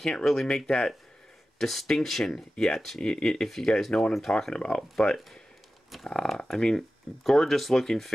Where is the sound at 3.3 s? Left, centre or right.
Centre.